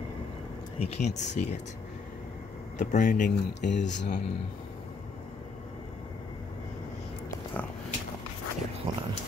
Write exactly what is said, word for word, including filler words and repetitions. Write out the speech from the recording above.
You can't see it. The branding is, um... Oh, here, hold on.